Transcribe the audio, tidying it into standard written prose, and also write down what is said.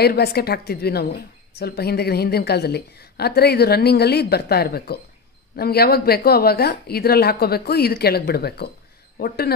Wire basket ಹಾಕ್ತಿದ್ವಿ ನಾವು ಸ್ವಲ್ಪ ಹಿಂದಿನ ಕಾಲದಲ್ಲಿ. ಆ ಥರ ಇದು ರನ್ನಿಂಗಲ್ಲಿ ಬರ್ತಾ ಇರಬೇಕು. ನಮ್ಗೆ ಯಾವಾಗ ಬೇಕೋ ಆವಾಗ ಇದರಲ್ಲಿ ಹಾಕ್ಕೋಬೇಕು, ಇದು ಕೆಳಗೆ ಬಿಡಬೇಕು. ಒಟ್ಟು.